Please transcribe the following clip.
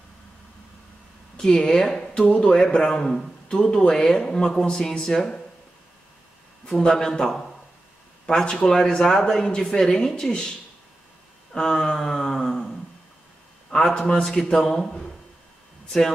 Que é tudo é Brahman, tudo é uma consciência fundamental, particularizada em diferentes atmas que estão sendo.